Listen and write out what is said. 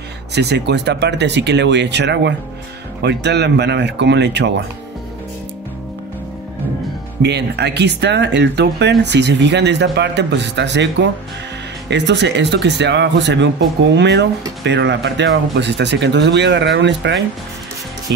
Se secó esta parte, así que le voy a echar agua. Ahorita van a ver cómo le echo agua. Bien, aquí está el topper. Si se fijan de esta parte, pues está seco. Esto que está abajo se ve un poco húmedo, pero la parte de abajo pues está seca. Entonces voy a agarrar un spray.